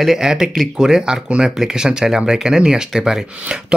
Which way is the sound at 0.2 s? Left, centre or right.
Centre.